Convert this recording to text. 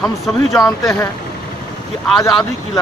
हम सभी जानते हैं कि आज़ादी की।